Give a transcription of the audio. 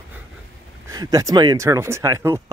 That's my internal dialogue.